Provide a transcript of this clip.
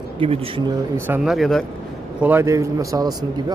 gibi düşünüyor insanlar ya da kolay devrilme sağlasın gibi.